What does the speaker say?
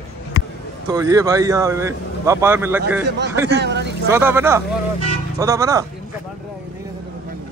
तो ये भाई यहाँ पे व्यापार में लग गए। सौदा बना, सौदा बना।